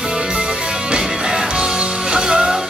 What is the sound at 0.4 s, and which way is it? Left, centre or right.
Music, right.